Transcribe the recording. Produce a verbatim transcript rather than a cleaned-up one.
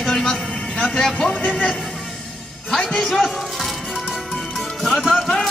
ております。港屋工務店です。開店します。さあさあさあ。